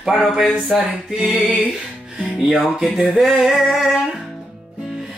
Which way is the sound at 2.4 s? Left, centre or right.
Centre.